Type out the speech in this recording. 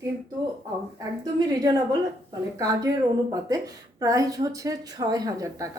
কিন্তু একদমই রিজনেবল, মানে কাজের অনুপাতে। প্রাইস হচ্ছে 6000 টাকা।